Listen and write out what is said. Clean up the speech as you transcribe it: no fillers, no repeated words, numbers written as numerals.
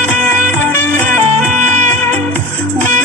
(no speech)